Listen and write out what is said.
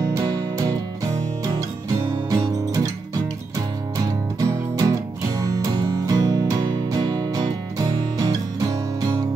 (no speech)